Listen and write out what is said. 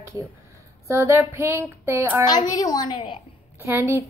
Cute. So they're pink. They are. I really wanted it. Candy.